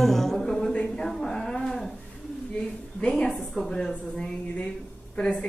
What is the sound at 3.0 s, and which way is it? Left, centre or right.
Speech, centre.